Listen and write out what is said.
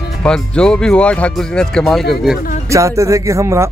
पर जो भी हुआ ठाकुर जी ने कमाल कर दिया। चाहते थे कि हम।